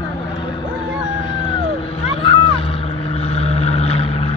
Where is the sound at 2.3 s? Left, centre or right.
Left.